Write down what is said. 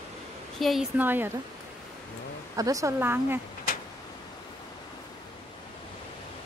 Hier ist neu, oder? Aber schon lange.